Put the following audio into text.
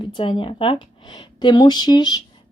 Widzenia, tak? Ty musisz.